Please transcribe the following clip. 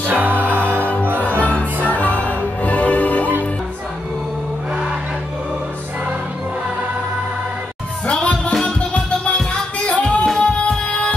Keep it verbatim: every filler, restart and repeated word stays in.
Selamat malam teman-teman Anti.